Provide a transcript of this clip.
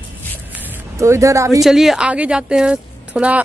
तो इधर अभी चलिए आगे जाते हैं थोड़ा।